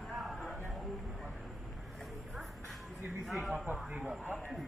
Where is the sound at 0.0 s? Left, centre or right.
Centre.